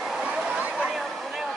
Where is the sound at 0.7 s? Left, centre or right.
Centre.